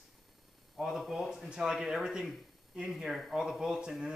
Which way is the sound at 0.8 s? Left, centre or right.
Centre.